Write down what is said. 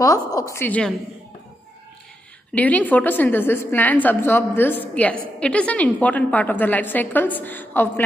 Of oxygen. During photosynthesis, plants absorb this gas. It is an important part of the life cycles of plants.